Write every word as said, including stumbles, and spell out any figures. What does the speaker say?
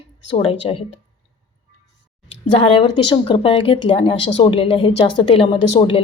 सोडायच्या आहेत. झाऱ्यावरती शंकरपाळ्या घेतल्या आणि अशा सोडलेल्या आहेत. जास्त तेलामध्ये सोडलेल्या.